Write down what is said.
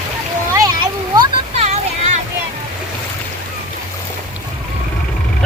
ઓય, આવ્યું હો પપ્પા, હવે આ બે.